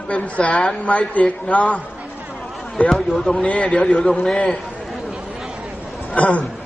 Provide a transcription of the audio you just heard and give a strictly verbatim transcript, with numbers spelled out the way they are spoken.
เป็นแสนไม้จิกเนาะ เดี๋ยวอยู่ตรงนี้ เดี๋ยวอยู่ตรงนี้